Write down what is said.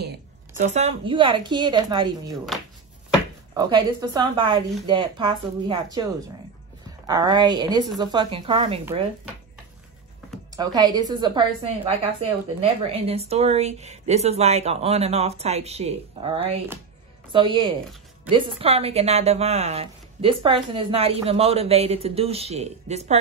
So you got a kid that's not even yours. Okay, this for somebody that possibly have children. All right, and this is a fucking karmic, bruh. Okay, this is a person, like I said, with a never-ending story. This is like an on and off type shit, all right? So, yeah, this is karmic and not divine. This person is not even motivated to do shit. This person.